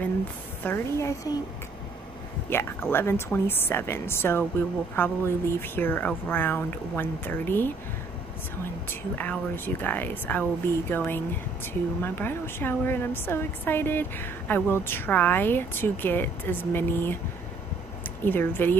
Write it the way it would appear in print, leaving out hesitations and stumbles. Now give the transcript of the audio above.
11:30, I think. Yeah, 11:27. So we will probably leave here around 1:30. So in 2 hours, you guys, I will be going to my bridal shower, and I'm so excited. I will try to get as many either video.